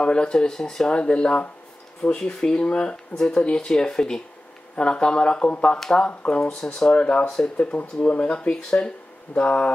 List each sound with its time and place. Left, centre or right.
0.0 s speech: centre
3.2 s speech: centre
6.9 s speech: left
7.2 s speech: centre
7.5 s speech: left